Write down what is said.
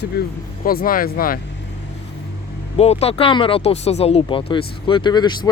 Хто знає, знає. Бо та камера, то все залупа. Тобто, коли ти видиш своє.